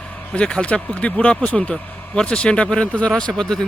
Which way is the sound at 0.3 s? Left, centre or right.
Centre.